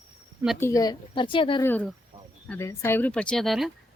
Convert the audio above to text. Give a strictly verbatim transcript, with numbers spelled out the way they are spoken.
ಮತ್ತೀಗ ಪರಿಚಯ ಅದಾರ್ರಿ ಅವರು. ಅದೇ ಸಾಹೇಬ್ರು ಪರಿಚಯ ಅದಾರ.